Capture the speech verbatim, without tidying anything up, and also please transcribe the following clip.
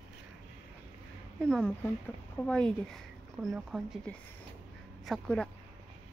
今もほんと可愛いです。こんな感じです。桜。